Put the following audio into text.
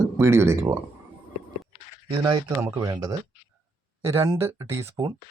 വീഡിയോയിലേക്ക് പോകാം. ഇതിനായിട്ട് നമുക്ക് വേണ്ടത് 2 ടീസ്പൂൺ.